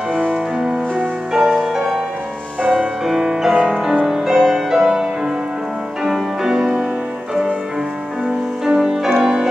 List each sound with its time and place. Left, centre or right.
0.1 s music: centre
3.1 s music: centre
6.0 s music: centre
8.6 s music: centre